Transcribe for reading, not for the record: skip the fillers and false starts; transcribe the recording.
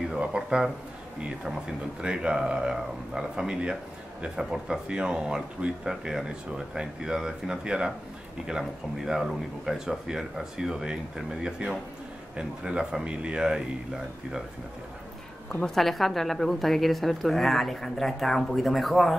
Aportar y estamos haciendo entrega a la familia de esa aportación altruista que han hecho estas entidades financieras y que la Mancomunidad lo único que ha hecho ha sido de intermediación entre la familia y las entidades financieras. ¿Cómo está Alejandra? Es la pregunta que quiere saber todo el mundo. Alejandra está un poquito mejor.